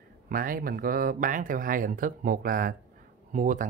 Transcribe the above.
Máy mình có bán theo hai hình thức, một là mua tặng.